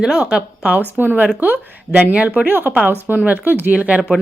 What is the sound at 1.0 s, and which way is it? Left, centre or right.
Speech, right.